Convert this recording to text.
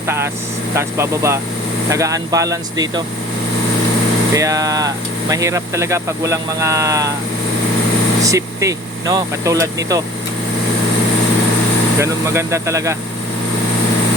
Taas, taas bababa, naga-unbalance dito. Kaya mahirap talaga pag walang mga safety, no? Katulad nito. Ganun maganda talaga.